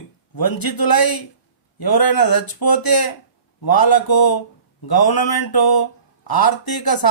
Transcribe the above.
వంచితులై ఎవరైనా చచ్చిపోతే వాళ్ళకు గవర్నమెంటు ఆర్థిక.